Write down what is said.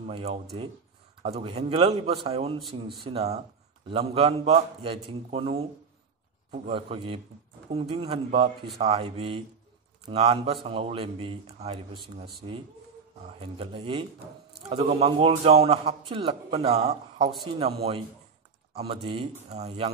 ꯌꯥꯎꯗꯦ꯫ ꯑꯗꯨꯒ ꯍꯦꯟꯒꯠꯂꯛꯂꯤꯕ ꯁꯥꯌꯣꯟꯁꯤꯡꯁꯤꯅ ꯂꯝꯒꯥꯟꯕ, ꯌꯥꯏꯊꯤꯡ ꯀꯣꯅꯨ, ꯑꯩꯈꯣꯏꯒꯤ ꯄꯨꯡꯗꯤꯡꯍꯟꯕ, ꯐꯤꯁꯥ ꯍꯩꯕꯤ, ꯉꯥꯟꯕ ꯁꯪꯂꯧ ꯂꯦꯝꯕꯤ ꯍꯥꯏꯔꯤꯕꯁꯤꯡ ꯑꯁꯤ ꯍꯦꯟꯒꯠꯂꯛꯏ꯫ ꯑꯗꯨꯒ ꯃꯥꯡꯒꯣꯜ ꯖꯥꯎꯅ ꯍꯥꯞꯆꯤꯜꯂꯛꯄꯅ ꯍꯥꯎꯁꯤ ꯅꯃꯣꯏ ꯑꯃꯗꯤ꯫